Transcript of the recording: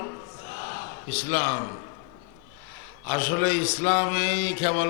ইসলাম। আসলে ইসলামই কেবল।